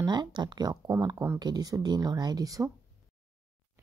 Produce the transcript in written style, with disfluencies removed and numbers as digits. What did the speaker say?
নাই, তাতকৈ অকণমান কমকৈ দিছোঁ, দি লৰাই দিছোঁ।